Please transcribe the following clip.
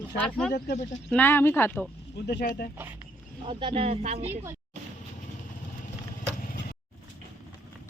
शाळेत नाही जात का बेटा? नाही, आम्ही खातो. कोणत्या शाळेत आहे?